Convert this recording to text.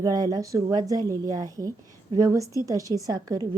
विरघळायला सुरुवात झालेली आहे. व्यवस्थित अशी साखर.